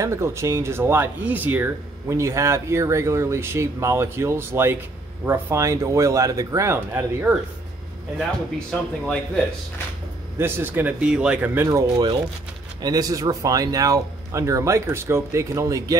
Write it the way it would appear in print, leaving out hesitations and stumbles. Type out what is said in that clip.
Chemical change is a lot easier when you have irregularly shaped molecules like refined oil out of the ground, out of the earth. And that would be something like this. This is going to be like a mineral oil, and this is refined. Now, under a microscope, they can only get